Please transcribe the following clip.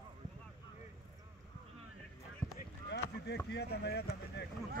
Gazi, deki, jedan na jedan na njega.